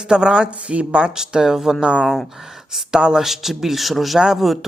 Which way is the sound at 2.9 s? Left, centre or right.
Centre.